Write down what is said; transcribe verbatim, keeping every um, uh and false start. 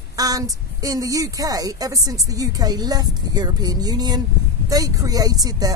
And in the U K, ever since the U K left the European Union, they created their